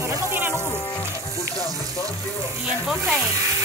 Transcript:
Pero eso tiene nudo. Y entonces.